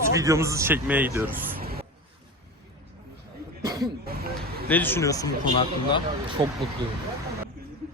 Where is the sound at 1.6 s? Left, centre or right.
Right.